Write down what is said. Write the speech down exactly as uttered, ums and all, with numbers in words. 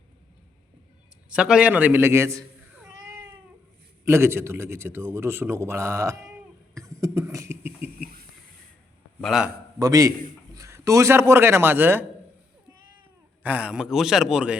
सकाळी येणार आहे मी लगेच. लगेच येतो, लगेच येतो. रुसू नको बाळा. बाळा बबी, तू हुशार पोरग आहे ना माझं? हां, मग हुशार पोरग आहे.